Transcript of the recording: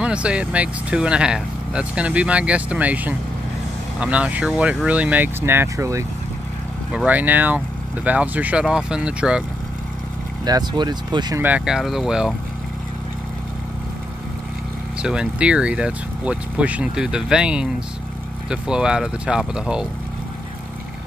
I'm going to say it makes 2.5. That's going to be my guesstimation. I'm not sure what it really makes naturally, but right now the valves are shut off in the truck. That's what it's pushing back out of the well. So in theory, that's what's pushing through the vanes to flow out of the top of the hole.